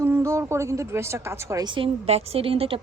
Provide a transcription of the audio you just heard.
সুন্দর করে কিন্তু ড্রেসটা কাজ করা। সেম ব্যাক সাইডে কিন্তু একটা।